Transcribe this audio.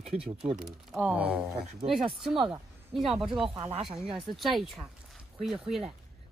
肯定坐这儿。哦，你说是这么个，你这样把这个花拉上，你这是转一圈，回来。